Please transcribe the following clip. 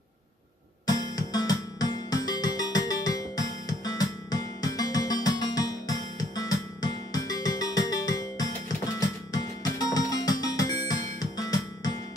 (no speech)